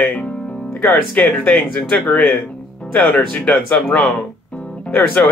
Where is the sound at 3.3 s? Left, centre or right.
Left.